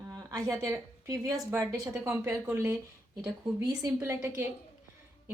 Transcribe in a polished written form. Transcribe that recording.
আহিয়াতের previous বার্থডের সাথে compare করলে এটা খুবই সিম্পল একটা কেক।